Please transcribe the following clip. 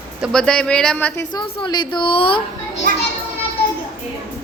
તો બધાએ મેળામાંથી શું શું લીધું?